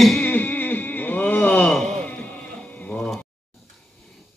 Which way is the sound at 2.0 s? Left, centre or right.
Left.